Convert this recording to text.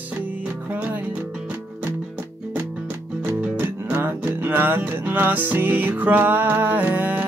See you crying? Didn't I see you crying?